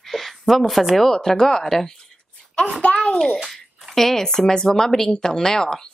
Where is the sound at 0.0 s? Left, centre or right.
Centre.